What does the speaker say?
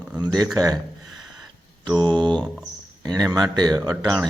દેખાય તો એને માટે અટાણે.